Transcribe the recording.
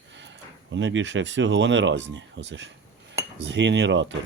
Вони більше всього, вони різні. Оце ж з генератором.